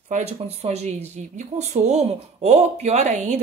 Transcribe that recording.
Fora de condições de consumo, ou pior ainda,